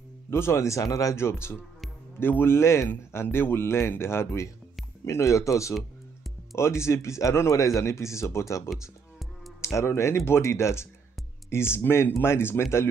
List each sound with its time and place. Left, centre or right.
0.3 s speech: left
3.1 s speech: left
5.0 s speech: left
6.5 s speech: left
11.7 s speech: left